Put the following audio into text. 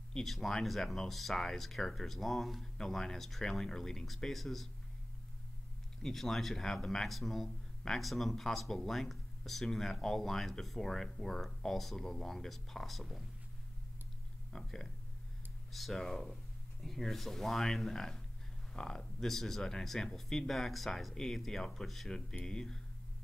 Each line is at most size characters long. No line has trailing or leading spaces. Each line should have the maximum possible length, assuming that all lines before it were also the longest possible. Okay, so here's the line that this is an example feedback, size 8. The output should be.